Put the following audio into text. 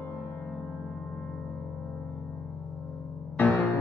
(no speech)